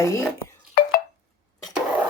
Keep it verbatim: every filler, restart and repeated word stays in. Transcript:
ആയി.